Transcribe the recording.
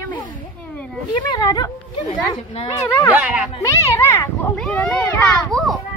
Iya, merah, Dok. Merah. Merah. Merah, Bu.